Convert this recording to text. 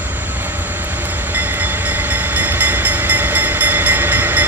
(no speech)